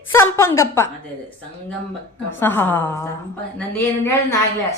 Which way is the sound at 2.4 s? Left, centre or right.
Centre.